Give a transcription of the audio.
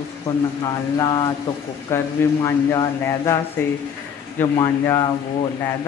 उसको निकाला तो कुकर भी मांजा अलहदा से, जो मांजा वो अलहदा।